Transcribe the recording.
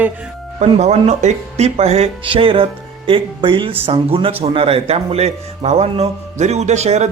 पण भावांनो, एक टीप आहे, शर्यत एक बैल सांगूनच होणार आहे. त्यामुळे भावांनो, जरी उद्या शर्यत.